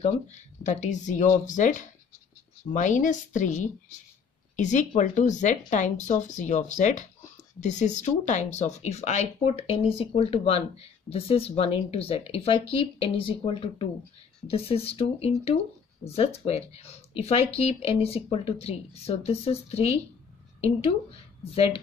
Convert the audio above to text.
That is z of z minus 3 is equal to z times of z of z. This is 2 times of, if I put n is equal to 1, this is 1 into z. If I keep n is equal to 2, this is 2 into z square. If I keep n is equal to 3, so this is 3 into z.